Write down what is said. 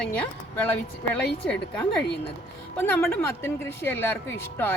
വിളയിച്ചെടുക്കാൻ കഴിയുന്നത്. അപ്പം നമ്മുടെ മത്തൻ കൃഷി എല്ലാവർക്കും ഇഷ്ടമായി.